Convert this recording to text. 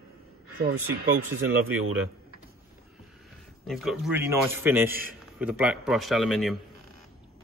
Driver's seat bolsters in lovely order. You've got a really nice finish with the black brushed aluminium.